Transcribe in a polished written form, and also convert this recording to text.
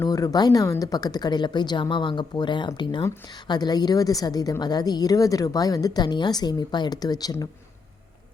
100 ரூபாய் நான் வந்து பக்கத்து கடையில் போய் ஜாமான் வாங்க போகிறேன் அப்படின்னா அதில் 20%, அதாவது 20 ரூபாய் வந்து தனியாக சேமிப்பாக எடுத்து வச்சிடணும்.